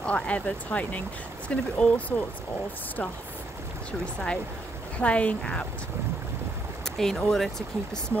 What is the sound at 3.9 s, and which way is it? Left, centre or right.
Speech, centre.